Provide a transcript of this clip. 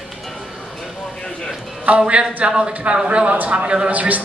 We had a demo that came out a real long time ago that was recently.